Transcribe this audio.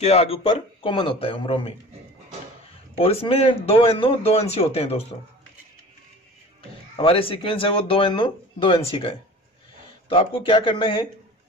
के आगे ऊपर कॉमन होता है उम्रों में। और इसमें 2 NO 2 NC होते हैं दोस्तों। हमारे सीक्वेंस है वो 2 NO 2 NC का है। तो आपको क्या करना है,